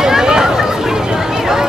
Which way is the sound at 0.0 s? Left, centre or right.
Centre.